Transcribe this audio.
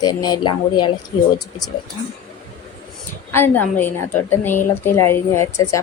തന്നെ എല്ലാം കൂടി ഇളക്കി യോജിപ്പിച്ച് വെക്കണം. എന്നിട്ട് നമ്മൾ ഇതിനകത്തോട്ട് നീളത്തിൽ അരിഞ്ഞ് വെച്ച.